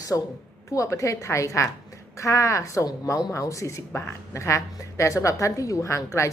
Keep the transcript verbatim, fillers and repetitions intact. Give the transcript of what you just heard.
ส่งทั่วประเทศไทยค่ะ ค่าส่งเหมาเหมาสี่สิบ บาทนะคะ แต่สำหรับท่านที่อยู่ห่างไกล